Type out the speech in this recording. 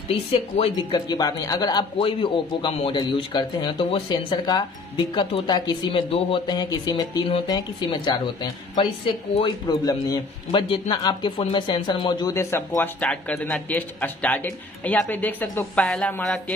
तो इससे कोई दिक्कत की बात नहीं। अगर आप कोई भी ओप्पो का मॉडल यूज करते हैं तो वो सेंसर का दिक्कत होता है, किसी में 2 होते हैं, किसी में 3 होते हैं, किसी में 4 होते हैं, पर इससे कोई प्रॉब्लम नहीं है। बस जितना आपके फ़ोन में सेंसर मौजूद है सबको स्टार्ट कर देना, टेस्ट स्टार्टेड। यहाँ पे देख सकते हो पहला हमारा टेस्ट।